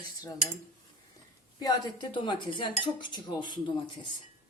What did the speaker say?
Karıştıralım. Bir adet de domates. Yani çok küçük olsun domates.